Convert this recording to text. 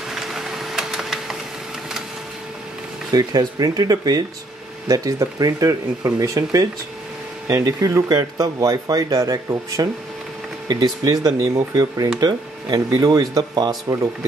So it has printed a page, that is the printer information page, and if you look at the Wi-Fi direct option, it displays the name of your printer and below is the password of